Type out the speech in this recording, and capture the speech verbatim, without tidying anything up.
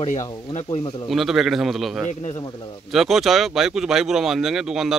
बढ़िया हो, उन्हें कोई मतलब। उन्हें तो बेचने से मतलब है। देखने से मतलब है। देखो चाहे भाई कुछ भाई बुरा मान जाएंगे दुकानदार।